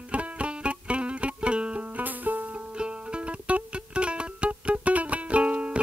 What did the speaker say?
(no speech)